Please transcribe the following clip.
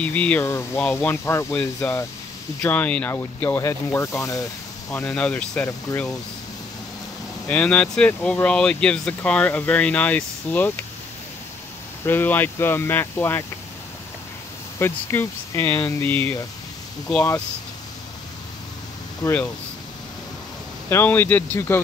TV, or while one part was drying, I would go ahead and work on another set of grills. And that's it. Overall, it gives the car a very nice look. Really like the matte black hood scoops and the glossed grills. And I only did two coats.